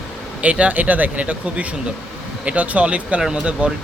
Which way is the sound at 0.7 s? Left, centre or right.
Right.